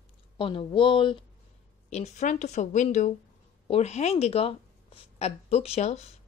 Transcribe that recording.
On a wall, in front of a window, or hanging off a bookshelf.